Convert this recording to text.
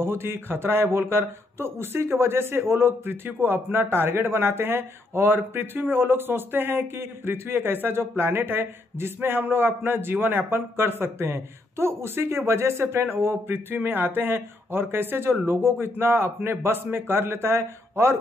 बहुत ही खतरा है बोलकर। तो उसी के वजह से वो लोग पृथ्वी को अपना टारगेट बनाते हैं और पृथ्वी में वो लोग सोचते हैं कि पृथ्वी एक ऐसा जो प्लानिट है जिसमें हम लोग अपना जीवन यापन कर सकते हैं। तो उसी के वजह से फ्रेंड वो पृथ्वी में आते हैं और कैसे जो लोगों को इतना अपने बस में कर लेता है और।